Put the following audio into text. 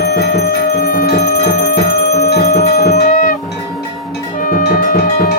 (no speech)